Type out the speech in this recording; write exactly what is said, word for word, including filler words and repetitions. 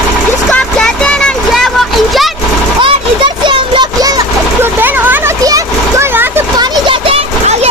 जिसको आप कहते हैं ना, ये वो इंजन। और इधर से हम लोग ये टर्बाइन ऑन होती है तो यहाँ से पानी जाते हैं आगे।